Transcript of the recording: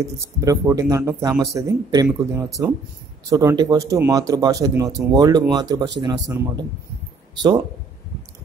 ఫిబ్రవరి 14 అంటే ఫేమస్ అది ప్రేమికుల దినోత్సవం. సో 21 మాతృభాష దినోత్సవం, వరల్డ్ మాతృభాష దినోత్సవం అనమాట. సో.